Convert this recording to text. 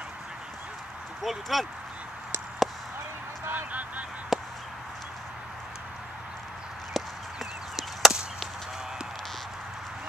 Good ball, Vikrant.